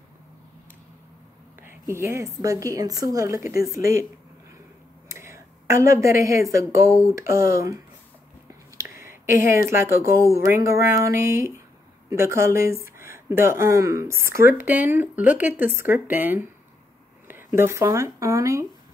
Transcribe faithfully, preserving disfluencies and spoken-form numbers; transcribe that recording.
Yes, but getting to her, look at this lip. I love that it has a gold, um, it has like a gold ring around it. The colors, the um scripting. Look at the scripting. The font on it.